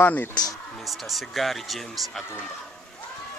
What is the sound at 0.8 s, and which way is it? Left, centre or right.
Speech, centre.